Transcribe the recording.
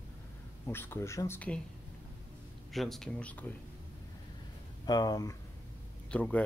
Мужской, женский, женский, мужской. Другая.